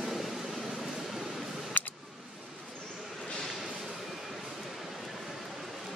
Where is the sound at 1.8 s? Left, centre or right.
Left.